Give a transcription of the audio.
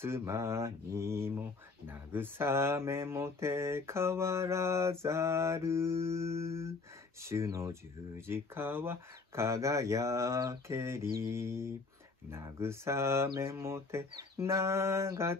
妻にも慰めもて変わらざる。主の十字架は輝けり、慰めもて長。